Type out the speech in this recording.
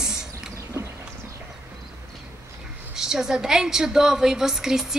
Що за день чудовий воскресіння.